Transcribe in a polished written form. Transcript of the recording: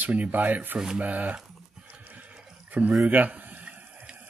When you buy it from Ruger.